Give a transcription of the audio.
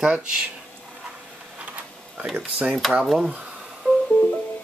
Touch. I get the same problem.